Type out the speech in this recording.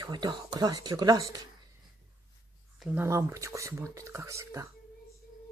Да, глазки, глазки. На лампочку смотрит, как всегда.